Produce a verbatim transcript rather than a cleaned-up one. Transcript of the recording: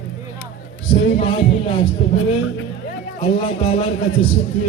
সেই মাহফিলে আসতে পেরে আল্লাহ তাআলার কাছে শুকরিয়া।